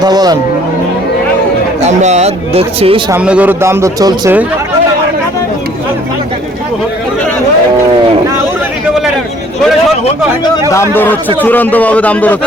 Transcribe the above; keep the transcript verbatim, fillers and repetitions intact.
কথা বলেন। আমরা দেখছি সামনে গরুর দাম দর চলছে। দাম দর হচ্ছে, চূড়ান্ত ভাবে দাম দর হচ্ছে।